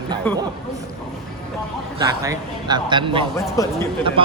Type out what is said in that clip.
ดากไหน ดากตัน บอกไว้ทั่วทีม